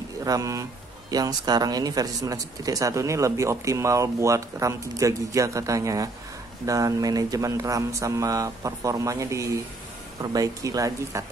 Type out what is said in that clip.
RAM yang sekarang ini versi 9.1 ini lebih optimal buat RAM 3 GB katanya ya. Dan manajemen RAM sama performanya diperbaiki lagi.